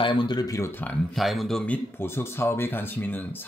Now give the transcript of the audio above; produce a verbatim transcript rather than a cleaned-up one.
다이아몬드를 비롯한 다이아몬드 및 보석 사업에 관심 있는.